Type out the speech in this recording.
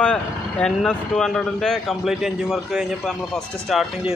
NS 200-ന്റെ complete engine work കഴിഞ്ഞപ്പോൾ നമ്മൾ first starting ചെയ്തു.